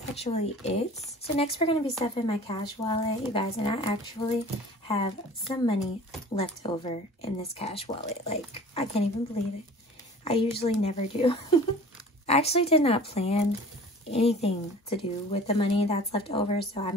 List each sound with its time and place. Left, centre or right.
0.1 s speech: centre
10.2 s speech: centre